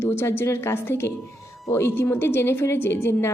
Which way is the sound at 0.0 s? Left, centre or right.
Left.